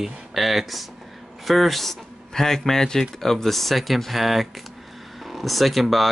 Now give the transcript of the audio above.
EX. First pack magic of the second pack, the second box.